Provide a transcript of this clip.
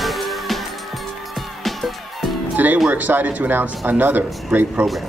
Today we're excited to announce another great program.